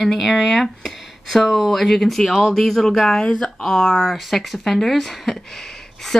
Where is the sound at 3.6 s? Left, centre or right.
Centre.